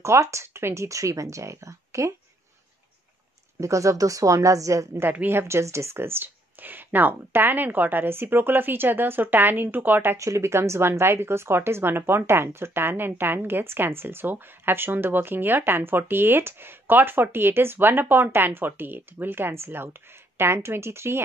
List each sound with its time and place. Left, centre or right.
0.0 s speech: right
3.6 s speech: right
5.1 s speech: right
5.4 s speech: right
10.1 s speech: right